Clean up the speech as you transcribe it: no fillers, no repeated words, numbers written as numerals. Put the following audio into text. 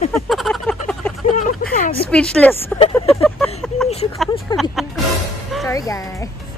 Speechless. Hindi ko sabihin ko. Sorry, guys.